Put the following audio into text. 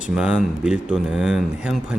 지만 밀도는 해양판.